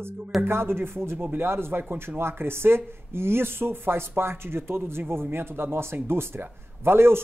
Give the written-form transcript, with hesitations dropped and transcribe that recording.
Que o mercado de fundos imobiliários vai continuar a crescer e isso faz parte de todo o desenvolvimento da nossa indústria. Valeu!